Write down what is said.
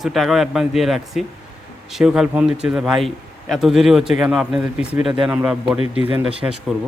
টাকাও অ্যাডভান্স দিয়ে রাখছি। সেও খালি ফোন দিচ্ছে যে ভাই এত দেরি হচ্ছে কেন, আপনাদের পিসিবিটা দেন, আমরা বডির ডিজাইনটা শেষ করব।